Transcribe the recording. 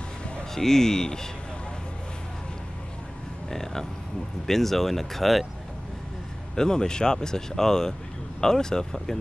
Sheesh. Yeah, Benzo in the cut. This mother shop. It's a oh, it's a fucking.